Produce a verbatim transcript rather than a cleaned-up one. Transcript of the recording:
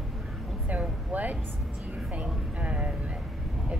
And so what do you think um,